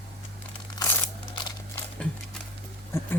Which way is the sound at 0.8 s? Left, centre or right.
Centre.